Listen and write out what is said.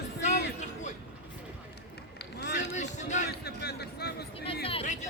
Саву страхуй! Ще нижче, дай! Себе так само стоїть. Третій.